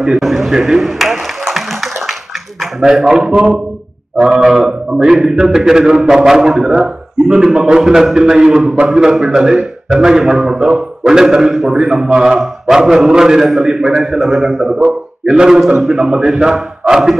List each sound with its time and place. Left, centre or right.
0.2 s a sound: centre
2.6 s a man's voice: centre
4.3 s a man's voice: right; by 6.8 s centre
6.8 s a man's voice: centre